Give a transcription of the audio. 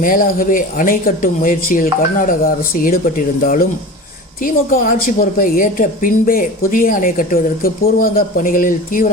மேலாகவே அணை கட்டும் முயற்சியில் கர்நாடக அரசு ஈடுபட்டிருந்தாலும் திமுக ஆட்சி பொறுப்பை ஏற்ற பின்பே புதிய அணை கட்டுவதற்கு பூர்வாங்க பணிகளில் தீவிர.